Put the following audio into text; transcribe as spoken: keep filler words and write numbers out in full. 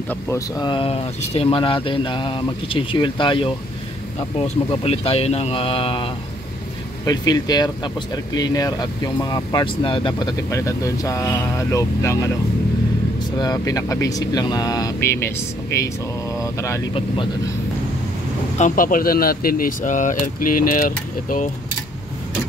Tapos uh, sistema natin, uh, mag-change oil tayo. Tapos magpapalit tayo ng uh, oil filter, tapos air cleaner at yung mga parts na dapat natin palitan doon sa loob ng ano, sa pinaka basic lang na P M S. Okay, so tara, lipat ko ba doon. Ang papalitan natin is uh, air cleaner, ito.